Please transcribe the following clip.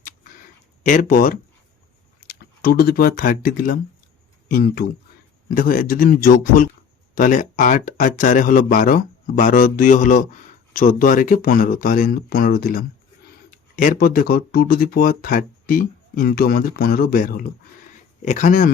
এরপর 2 to the power 30 দিলাম into, দেখো যদি আমি যোগফল, তাহলে 8 আর 4-এ হলো 12, 12 2 হলো 14 আর একে 15, তাহলে 15 দিলাম। এরপর দেখো 2 to the power 30 into আমাদের 15 বের হলো। এখানে আমি।